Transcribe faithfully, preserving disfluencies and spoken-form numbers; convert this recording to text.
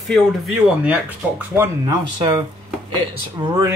Field of view on the Xbox One now, so it's really